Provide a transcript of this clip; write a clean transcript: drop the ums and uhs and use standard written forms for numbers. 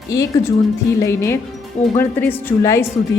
1 જૂનથી લઈને 29 જુલાઈ સુધી.